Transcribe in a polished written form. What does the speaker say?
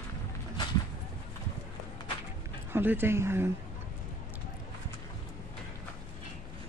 Holiday home.